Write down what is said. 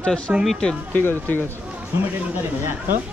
আচ্ছা সুমিটেল, ঠিক আছে ঠিক আছে। হ্যাঁ।